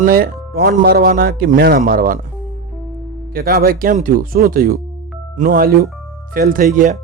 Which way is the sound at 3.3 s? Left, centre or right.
Right.